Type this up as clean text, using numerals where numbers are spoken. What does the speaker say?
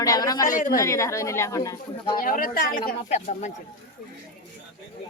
ఎవరో మరి వచ్చిందో లేదా రోజు లేకుండా. పెద్ద మంచి.